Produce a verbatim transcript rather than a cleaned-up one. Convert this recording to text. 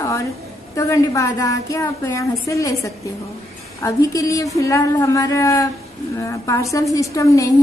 और दो घंटे बाद आके आप यहाँ से ले सकते हो। अभी के लिए फ़िलहाल हमारा पार्सल सिस्टम नहीं।